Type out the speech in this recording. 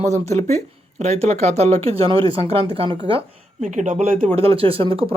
ఆమోదం తెలిపి రైతుల ఖాతాల్లోకి జనవరి సంక్రాంతి కానుకగా మీకు ఈ డబ్బులు అయితే విడుదల చేసేందుకు.